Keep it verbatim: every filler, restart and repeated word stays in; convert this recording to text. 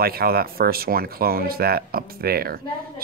Like how that first one clones that up there.